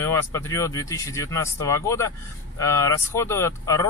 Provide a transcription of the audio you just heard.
УАЗ Патриот 2019 года расходует.